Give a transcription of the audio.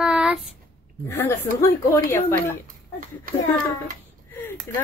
す。なんかすごい氷、やっぱり。